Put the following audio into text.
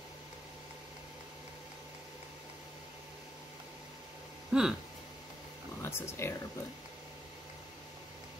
Well, that says error, but.